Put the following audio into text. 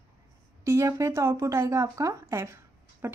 TF है तो output आएगा आपका F। But